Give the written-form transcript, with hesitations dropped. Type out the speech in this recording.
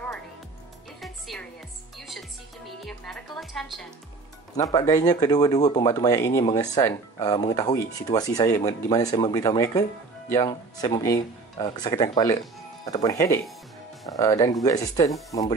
If it's serious, you should seek immediate medical attention. Nampak gayanya kedua-dua pembantu maya ini mengetahui situasi saya di mana saya memberitahu mereka yang saya mempunyai kesakitan kepala ataupun headache, dan Google Assistant memberi